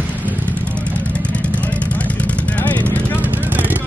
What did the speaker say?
Hey, if you're coming through there, you're